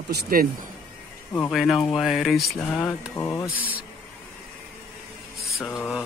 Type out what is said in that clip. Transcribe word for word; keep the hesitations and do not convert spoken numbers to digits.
Tapos din. Okay na ang wirings lahat, hose. So,